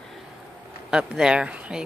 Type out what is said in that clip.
Up there.